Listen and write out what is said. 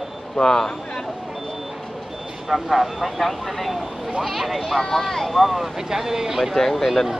À. Đặc sản bánh tráng Tây Ninh, món Tây Ninh bà con cô bác ơi. Bánh tráng Tây Ninh.